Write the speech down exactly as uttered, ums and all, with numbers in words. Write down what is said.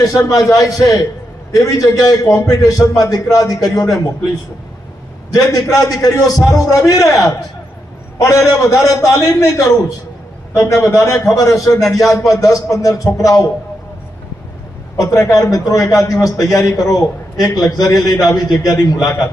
કોમ્પિટિશનમાં જાય છે એવી જગ્યાએ કોમ્પિટિશનમાં દીકરા દીકરીઓને મોકલીશું. જે દીકરા દીકરીઓ સારું રમી રહ્યા છે, પણ એને વધારે તાલીમની જરૂર છે. તમને બધાને ખબર હશે, નડિયાદમાં દસ પંદર છોકરાઓ, પત્રકાર મિત્રો, એકાદ દિવસ તૈયારી કરો, એક લક્ઝરી લઈને આવી જગ્યાની મુલાકાત.